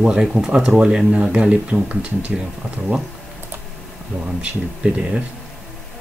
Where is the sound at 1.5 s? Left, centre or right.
Right.